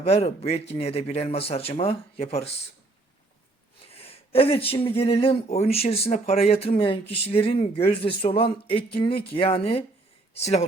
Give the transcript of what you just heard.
Bu etkinliğe de bir elmas harcama yaparız. Evet, şimdi gelelim oyun içerisinde para yatırmayan kişilerin gözdesi olan etkinlik, yani silah.